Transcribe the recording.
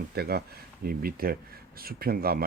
때가 이 밑에 수평 가마.